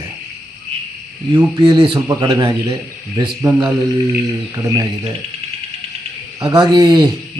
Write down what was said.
UPಯಲ್ಲಿ ಸ್ವಲ್ಪ ಕಡಿಮೆ ಆಗಿದೆ, ವೆಸ್ಟ್ ಬೆಂಗಾಲಲ್ಲಿ ಕಡಿಮೆ ಆಗಿದೆ. ಹಾಗಾಗಿ.